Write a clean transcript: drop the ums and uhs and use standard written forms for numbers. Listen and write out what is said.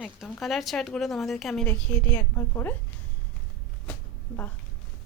একদম কালার চার্টগুলো তোমাদেরকে আমি দেখিয়ে দিই একবার করে। বাহ।